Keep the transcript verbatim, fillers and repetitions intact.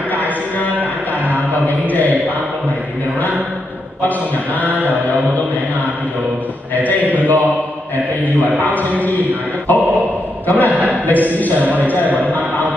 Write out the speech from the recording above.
介先啦，簡介下究竟即係包公係點樣啦。北宋人啦，又有好多名啊，叫做誒，即係佢個誒被譽為包青天啊。好，咁咧歷史上我哋真係揾翻包。